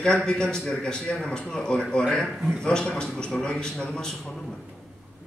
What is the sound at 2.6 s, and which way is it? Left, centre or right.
A man's voice, centre.